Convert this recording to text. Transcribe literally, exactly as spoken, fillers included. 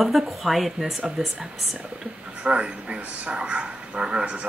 Love the quietness of this episode. Prefer you to be yourself, but I realize it's